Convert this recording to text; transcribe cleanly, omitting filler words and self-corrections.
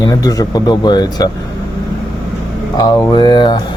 Не дуже подобається. Але.